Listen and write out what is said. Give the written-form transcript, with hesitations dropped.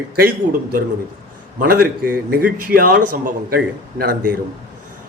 கைகூடும் தருணம் இது. மனதிற்கு நெகிழ்ச்சியான சம்பவங்கள் நடந்தேறும்.